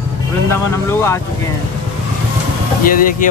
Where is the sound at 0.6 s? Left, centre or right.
Centre.